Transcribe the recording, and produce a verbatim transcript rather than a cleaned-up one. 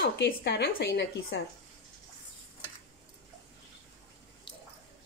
Okey, sekarang saya nak kisar.